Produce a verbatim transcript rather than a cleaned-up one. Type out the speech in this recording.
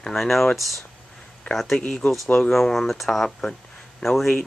And I know it's got the Eagles logo on the top, but no hate.